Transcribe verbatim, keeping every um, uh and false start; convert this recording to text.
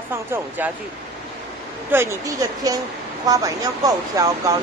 放这种家具，对你第一个天花板要够挑高。